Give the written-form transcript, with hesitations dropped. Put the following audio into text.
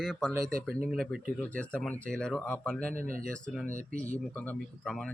ఏ పనులు అయితే పెండింగ్లో పెట్టిరో చేస్తామని చేయలేరు, ఆ పనులన్నీ నేను చేస్తున్నానని చెప్పి ఈ ముఖంగా మీకు ప్రమాణం.